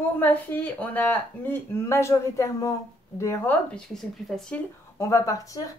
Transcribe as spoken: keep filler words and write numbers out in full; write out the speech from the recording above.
Pour ma fille, on a mis majoritairement des robes puisque c'est le plus facile. On va partir.